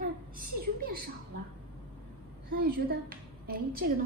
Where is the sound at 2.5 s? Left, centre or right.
Right.